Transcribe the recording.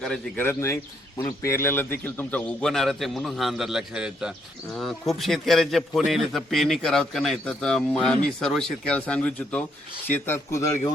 करायची गरज नाही, म्हणून पेरलेलं देखील तुमचा उगवणारच आहे, म्हणून हा अंदाज लक्षात यायचा. खूप शेतकऱ्याचे फोन येले तर पेरणी करावं का नाही, तर आम्ही सर्व शेतकऱ्याला सांगू इच्छितो, शेतात कुदळ घेऊन.